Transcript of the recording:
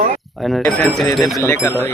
ఆయన ఫ్రెండ్స్, ఇదైతే బిల్లేకల్లు.